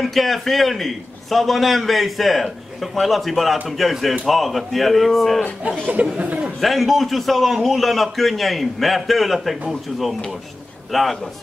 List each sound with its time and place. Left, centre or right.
0.0 s a man's voice: centre
5.9 s speech: right
6.6 s a man's voice: centre